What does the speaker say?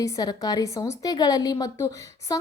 ಸರ್ಕಾರಿ ಸಂಸ್ಥೆಗಳಲ್ಲಿ ಮತ್ತು.